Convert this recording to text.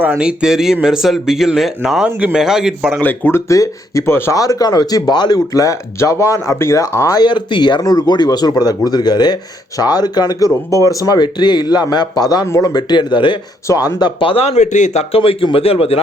ராணி, தெரி, Mersal, பிகில்னு 4 mega hit படங்களை கொடுத்து இப்போ ஷாருக் கானை வச்சு பாலிவுட்டில் ஜவான் அப்படிங்கிற 1200 கோடி வசூல் படத்தை கொடுத்துருக்காரு. ஷாருக் கானுக்கு ரொம்ப வருஷமாக வெற்றியே இல்லாமல் பதான் மூலம் வெற்றி அடைந்தார். ஸோ அந்த பதான் வெற்றியை தக்க வைக்கும் போது பார்த்தீங்கன்னா